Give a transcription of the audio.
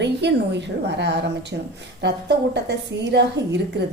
நிறைய நோய்கள் வர ஆரம்பிச்சிடும். ரத்த ஓட்டத்தை சீராக இருக்கிறது.